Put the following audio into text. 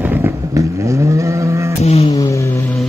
(no speech)